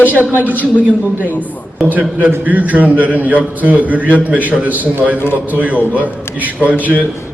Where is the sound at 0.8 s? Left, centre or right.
Right.